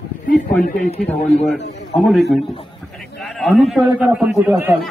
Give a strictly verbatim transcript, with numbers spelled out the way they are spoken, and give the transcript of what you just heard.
ती पंच्याऐंशी धावांवर. अमोल, एक मिनिट. अनुप तळेकर, आपण कुठे असाल?